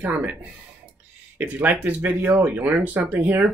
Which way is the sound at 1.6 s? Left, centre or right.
Right.